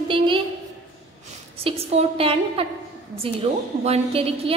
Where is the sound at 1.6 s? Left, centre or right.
Right.